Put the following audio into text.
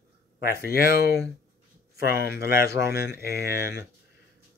Raphael from The Last Ronin and